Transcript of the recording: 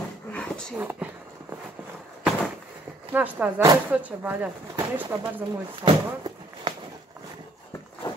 Znači, znaš šta, za nešto će valjati. Ako ništa, bar za moj salon.